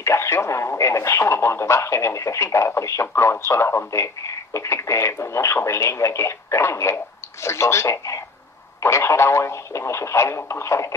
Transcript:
En el sur, donde más se necesita, por ejemplo, en zonas donde existe un uso de leña que es terrible. Entonces, por ese lado es necesario impulsar este